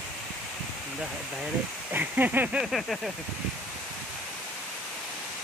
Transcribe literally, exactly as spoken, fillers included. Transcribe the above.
Udah, dah.